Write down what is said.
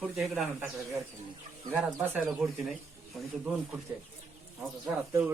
खुर्च्या इकडे आणून टाकल्या घरच्यांनी. घरात बसायला खुर्ची नाही, पण इथं दोन खुर्च्या आहेत. हो का, घरात तवड.